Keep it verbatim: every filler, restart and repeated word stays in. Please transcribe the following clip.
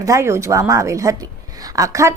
યોજવામાં આવેલ હતી. આખા.